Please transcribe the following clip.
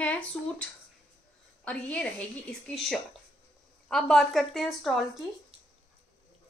है सूट और ये रहेगी इसकी शर्ट। अब बात करते हैं स्टॉल की।